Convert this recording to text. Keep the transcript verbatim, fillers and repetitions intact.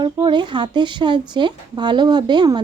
তারপরে হাতের সাহায্যে ভালোভাবে আমাদের।